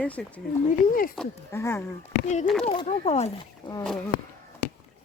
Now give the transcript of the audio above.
এসেছি। মিটিং এসছো? হ্যাঁ হ্যাঁ। এখানে তো অটো পাওয়া যায়। ও।